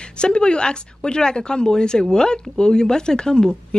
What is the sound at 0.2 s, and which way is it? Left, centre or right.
Speech, left.